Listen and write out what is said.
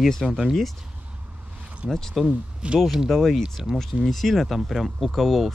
Если он там есть, значит, он должен доловиться. Может, он не сильно там прям уколол.